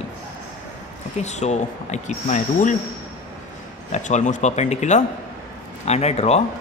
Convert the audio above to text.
Okay, so I keep my rule, that's almost perpendicular, and I draw.